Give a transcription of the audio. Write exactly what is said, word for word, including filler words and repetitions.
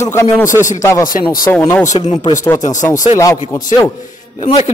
Do caminhão, não sei se ele estava sem noção ou não, ou se ele não prestou atenção, sei lá o que aconteceu. Não é que